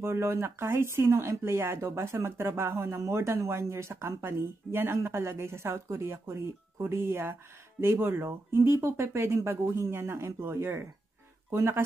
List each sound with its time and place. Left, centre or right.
0.0 s speech: right